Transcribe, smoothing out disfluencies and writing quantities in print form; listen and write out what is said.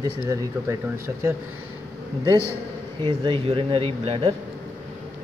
This is a retroperitoneal structure. This is the urinary bladder.